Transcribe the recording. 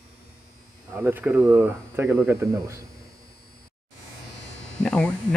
Now let's go to take a look at the nose. Now